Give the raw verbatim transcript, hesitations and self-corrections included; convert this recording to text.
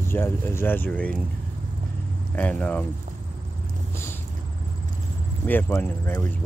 Exaggerating, and um, we had fun in the rain. We just